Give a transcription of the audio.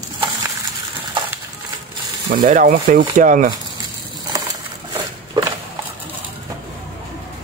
Mình để đâu mất tiêu hết trơn à.